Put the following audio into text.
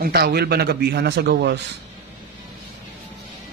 Ang towel ba nagabihan na sa gawas?